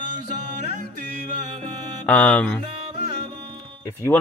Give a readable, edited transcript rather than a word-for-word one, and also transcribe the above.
If you want